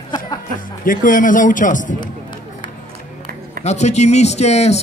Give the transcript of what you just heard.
Děkujeme za účast. Na třetím místě.